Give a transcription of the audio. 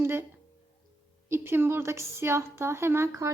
Şimdi ipim buradaki siyahta hemen.